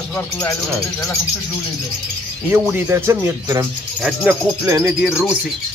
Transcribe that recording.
تبارك الله على وليدات، على خمسة الوليدات. هي وليداتها 100 درهم. عندنا couple هنا ديال الروسي.